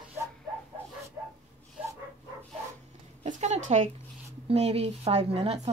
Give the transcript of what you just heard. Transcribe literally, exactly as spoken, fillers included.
It's gonna take maybe five minutes.